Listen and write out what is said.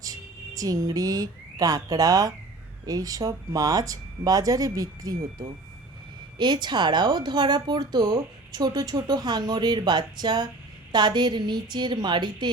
চিংড়ি, কাঁকড়া এইসব মাছ বাজারে বিক্রি হতো। এছাড়াও ধরা পড়তো ছোট ছোট হাঙরের বাচ্চা, তাদের নিচের মাড়িতে।